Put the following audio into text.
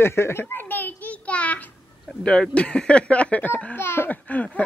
Di ba dirty ka? Dirt. Ka.